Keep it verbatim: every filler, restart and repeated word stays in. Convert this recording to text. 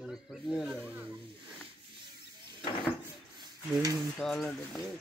پھٹیاں لے گئے۔ سال ڈبے۔